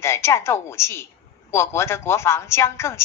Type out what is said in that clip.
的战斗武器，我国的国防将更。